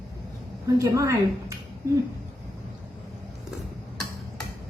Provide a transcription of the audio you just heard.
เพิ่นเก็บมาให้